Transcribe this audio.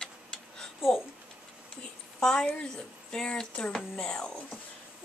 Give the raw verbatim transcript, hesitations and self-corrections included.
Whoa. Okay, Fires of Verethragna.